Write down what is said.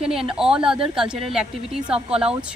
And all other cultural activities of Kalaoj.